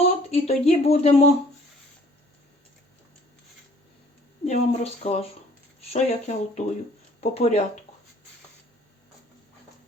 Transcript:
От, і тоді будемо, я вам розкажу, що як я готую по порядку.